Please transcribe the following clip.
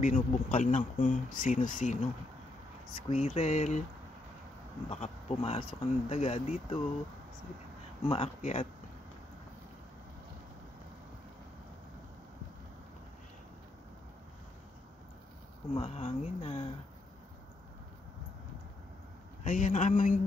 Binubungkal ng kung sino-sino. Squirrel, baka pumasok ang daga dito, umaakyat. Humahangin na. Ayan ang aming